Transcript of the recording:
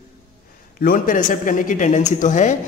Lone pair accept करने की tendency तो है।